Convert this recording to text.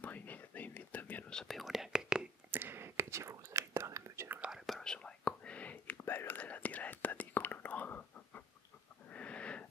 Mai vista in vita mia, non sapevo neanche che ci fosse all'interno del mio cellulare, però insomma ecco, il bello della diretta, dicono, no?